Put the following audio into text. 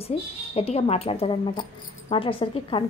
గట్టిగా మాట్లాడతాడనమాట. మాట్లాడేసరికి.